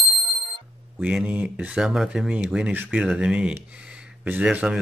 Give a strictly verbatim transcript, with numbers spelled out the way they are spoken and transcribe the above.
Ku jeni zemrat e mi, ku jeni shpirtat e mi? Veç derisa.